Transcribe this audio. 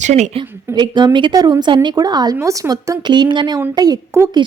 కిచెనే. మిగతా రూమ్స్ అన్నీ కూడా ఆల్మోస్ట్ మొత్తం క్లీన్గానే ఉంటాయి. ఎక్కువ.